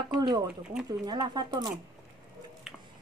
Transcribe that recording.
Kawg li os, cov koob tswv Nyab Laj faj tuaj no.